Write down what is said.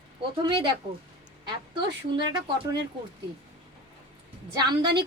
প্রথমেই দেখো এত সুন্দর একটা কটনের কুর্তি, জামদানি।